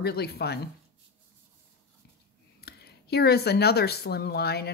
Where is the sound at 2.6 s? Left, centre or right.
Left.